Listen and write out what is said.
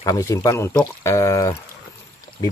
Kami simpan untuk.